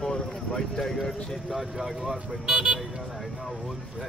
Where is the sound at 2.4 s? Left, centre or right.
Right.